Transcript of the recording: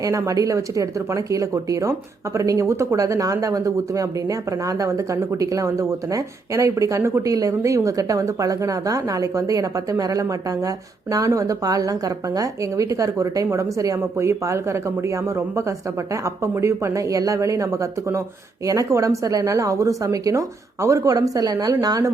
ஏன்னா மடியில் வச்சுட்டு எடுத்துகிட்டு போனால் கீழே கொட்டிடும். அப்புறம் நீங்கள் ஊற்றக்கூடாது, நான் தான் வந்து ஊற்றுவேன் அப்படின்னு. அப்புறம் நான் தான் வந்து கண்ணுக்குட்டிக்கெல்லாம் வந்து ஊற்றினேன். ஏன்னா இப்படி கண்ணுக்குட்டியிலேருந்து இவங்க கிட்ட வந்து பழகுனாதான் நாளைக்கு வந்து என்னை பார்த்து மிரள மாட்டாங்க. நானும் வந்து பால்லாம் கறப்பேங்க. எங்கள் வீட்டுக்காருக்கு ஒரு டைம் உடம்பு சரியாமல் போய் பால் கறக்க முடியாமல் ரொம்ப கஷ்டப்பட்டேன். அப்போ முடிவு பண்ணேன், எல்லா வேலையும் நம்ம கற்றுக்கணும். எனக்கு உடம்பு சரியில்லைனாலும் அவரும் சமைக்கணும், அவருக்கு உடம்பு சரியில்லைனாலும் நானும்.